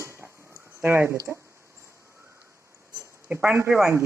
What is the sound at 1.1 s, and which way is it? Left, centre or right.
Speech, right.